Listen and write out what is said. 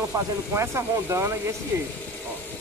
Estou fazendo com essa rondana e esse eixo, ó.